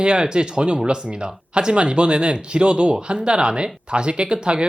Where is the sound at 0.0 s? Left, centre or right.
Right.